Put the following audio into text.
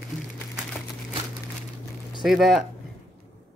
See that?